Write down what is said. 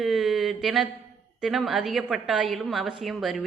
தினம் அதிகப்பட்டாயிலும் அவசியம் வருவேன்.